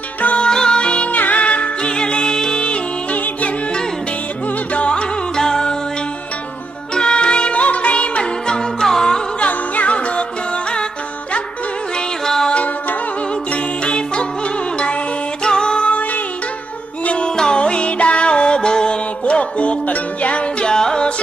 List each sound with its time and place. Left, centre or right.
0.4 s music: centre
1.8 s music: left
2.6 s music: left
4.7 s music: left
5.3 s music: centre
7.0 s music: left
9.4 s music: left
13.8 s music: left
15.4 s music: centre
17.0 s music: left
20.6 s music: centre